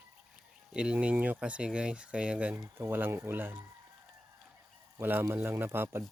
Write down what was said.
El Niño kasi guys, kaya ganito, walang ulan. Wala man lang napapad.